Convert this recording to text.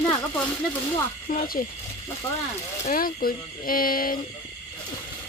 Nào có bấm, nó bấm mua. Mua gì? Nó có à? Ừ, của.